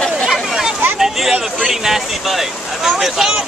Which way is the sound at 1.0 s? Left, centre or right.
Centre.